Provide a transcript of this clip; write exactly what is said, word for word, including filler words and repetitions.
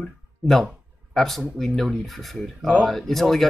No, absolutely no need for food. Uh, it's No, no. only got.